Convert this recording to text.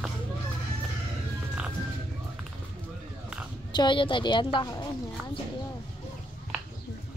Cho tài điện tao hỏi nhà cho.